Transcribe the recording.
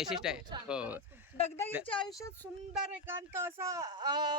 वैशिष्ट्य आहे हो. दगदगीच्या आयुष्यात सुंदर एकांत असा.